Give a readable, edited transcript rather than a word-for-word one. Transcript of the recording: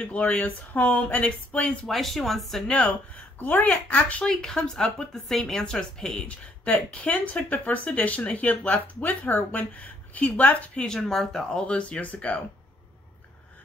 Gloria's home and explains why she wants to know. Gloria actually comes up with the same answer as Paige, that Ken took the first edition that he had left with her when he left Paige and Martha all those years ago.